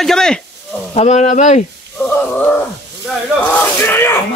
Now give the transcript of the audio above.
Kami! Tama na, bay.